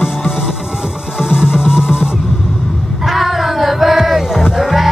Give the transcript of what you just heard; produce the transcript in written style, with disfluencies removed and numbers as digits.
Out on the verge of the